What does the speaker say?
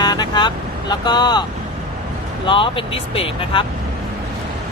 นะครับ แล้วก็ ล้อเป็นดิสเบรกนะครับ